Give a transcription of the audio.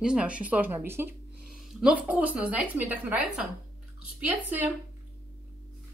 Не знаю, очень сложно объяснить. Но вкусно, знаете, мне так нравится. Специи.